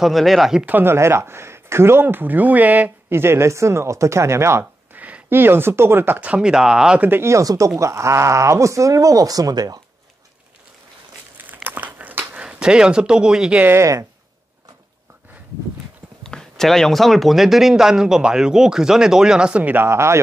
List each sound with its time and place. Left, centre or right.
0.0 s speech: centre
0.7 s speech: right
0.9 s speech: right
3.1 s speech: right
4.9 s speech: right
7.0 s speech: right
7.2 s speech: right
11.3 s crushing: right
12.4 s speech: centre
16.2 s speech: centre
19.7 s speech: right